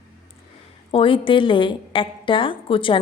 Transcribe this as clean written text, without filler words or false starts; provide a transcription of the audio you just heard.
ওই তেলে একটা কুচানো।